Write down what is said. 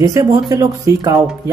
जैसे बहुत से लोग सी काउ।